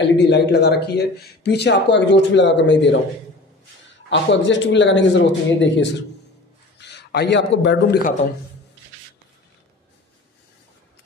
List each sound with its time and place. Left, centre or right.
0.0 s speech: left
4.1 s a man's voice: left